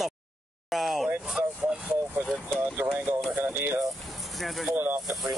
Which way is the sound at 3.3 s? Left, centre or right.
Right.